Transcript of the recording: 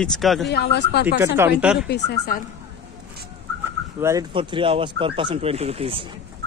बीच का ticket counter rupees है sir, valid for 3 hours per person 20 rupees.